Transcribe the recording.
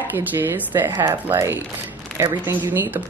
Packages that have like everything you need. The